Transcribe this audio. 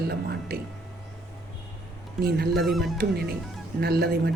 மாட்டேன். நீ நல்லதை மட்டும் நினை, நல்லதை மட்டும்.